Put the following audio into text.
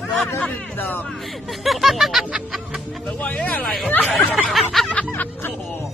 โดนได้หนึ่งดอก แต่ว่าเอ๊ะอะไรวะ โอ้โห